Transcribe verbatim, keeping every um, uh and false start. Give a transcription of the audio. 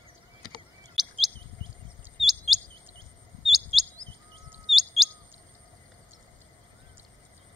(no speech)